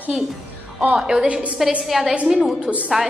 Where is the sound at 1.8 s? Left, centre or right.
Centre.